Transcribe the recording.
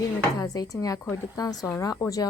Bir miktar zeytinyağı koyduktan sonra ocağa